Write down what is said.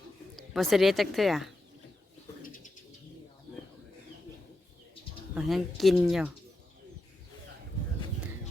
บ่เสด็จจักเทื่อ ยังกินอยู่